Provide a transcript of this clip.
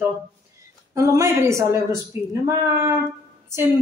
Non l'ho mai preso all'Eurospin, ma